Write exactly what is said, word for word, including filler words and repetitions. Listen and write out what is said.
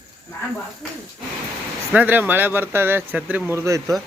ಸ್ನೇಹಿತರೆ, ಮಳೆ ಬರ್ತಾ ಇದೆ, ಛತ್ರಿ ಮುರಿದೋಯ್ತು.